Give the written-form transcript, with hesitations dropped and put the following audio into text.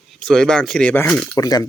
สวยบ้างขี้เหร่บ้างปนกัน